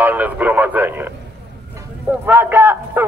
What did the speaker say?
Zgromadzenie. Uwaga,